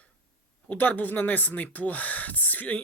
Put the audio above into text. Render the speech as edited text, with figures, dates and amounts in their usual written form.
Удар був нанесений по